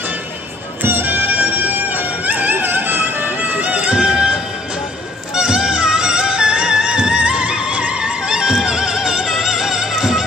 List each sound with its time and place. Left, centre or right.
0.8 s music: right; by 10.2 s centre